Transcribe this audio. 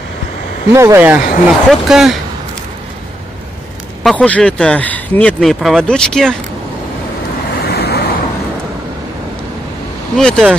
Новая находка. Похоже, это медные проводочки. Ну, это